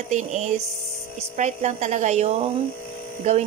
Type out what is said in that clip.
Natin is Sprite lang talaga yung gawin.